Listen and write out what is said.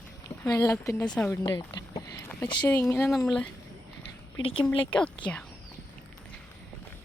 വെള്ളത്തിന്റെ സൗണ്ട് കേട്ടോ. പക്ഷേ ഇങ്ങനെ നമ്മൾ പിടിക്കുമ്പോഴേക്കും ഓക്കെയാവും.